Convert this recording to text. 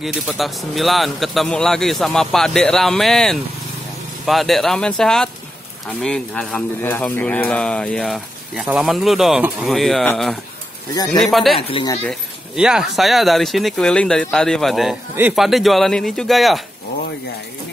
Di Petak 9 ketemu lagi sama Pak Dek Ramen. Pak Dek Ramen sehat? Amin, alhamdulillah. Alhamdulillah ya. Ya. Salaman dulu dong. Oh, iya. Ya, ini Pak Dek. Kelilingnya, Dek. Iya, saya dari sini keliling dari tadi, Pak Dek. Ih, Pak Dek jualan ini juga ya? Oh ya, ini.